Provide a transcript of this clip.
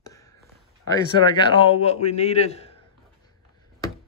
Like I said, I got all what we needed.